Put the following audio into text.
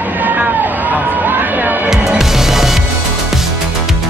Avond. Dankjewel.